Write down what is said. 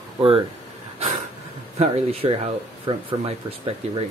Or not really sure how from my perspective right.